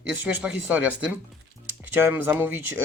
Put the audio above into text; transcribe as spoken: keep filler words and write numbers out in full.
Jest śmieszna historia z tym. Chciałem zamówić.